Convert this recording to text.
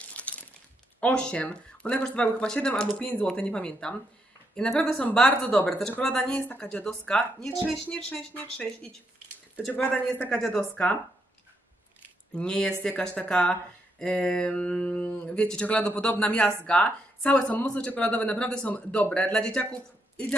8. One kosztowały chyba 7 albo 5 zł, nie pamiętam. I naprawdę są bardzo dobre. Ta czekolada nie jest taka dziadowska. Nie trzęś, nie trzęś, nie trzęś, idź. Ta czekolada nie jest taka dziadowska. Nie jest jakaś taka, wiecie, czekoladopodobna miazga. Całe są mocno czekoladowe, naprawdę są dobre. Dla dzieciaków.